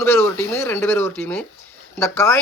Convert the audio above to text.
பேர் ஒரு டீமு, 2 பேர் ஒரு டீமு. இந்த காயின்.